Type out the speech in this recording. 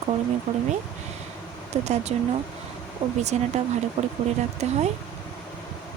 গরমে গরমে, তো তার জন্য ওর বিছানাটা ভালো করে করে রাখতে হয়।